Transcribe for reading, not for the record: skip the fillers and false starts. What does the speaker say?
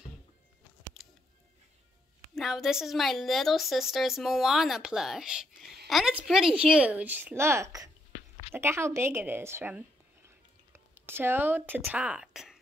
Now this is my little sister's Moana plush. And it's pretty huge. Look. Look at how big it is from toe to top.